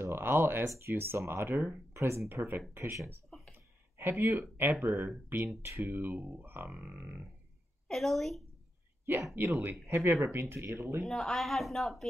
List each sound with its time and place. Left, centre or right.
0.0 s speech: right
2.0 s speech: right
3.5 s a sound: right
4.2 s speech: right
6.1 s a sound: right
6.4 s speech: right
7.0 s a sound: right
7.9 s speech: centre
9.6 s speech: right
11.0 s speech: centre